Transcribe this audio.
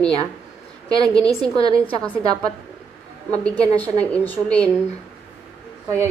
Niya. Kaya lang ginising ko na rin siya kasi dapat mabigyan na siya ng insulin. Kaya